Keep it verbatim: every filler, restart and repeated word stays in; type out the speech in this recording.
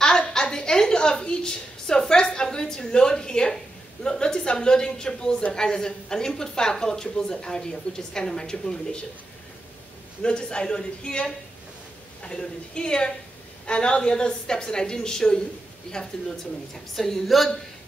At, at the end of each, so first I'm going to load here. Notice I'm loading triples dot R D F, there's an input file called triples dot R D F, which is kind of my triple relation. Notice I load it here, I load it here, and all the other steps that I didn't show you, you have to load so many times. So you load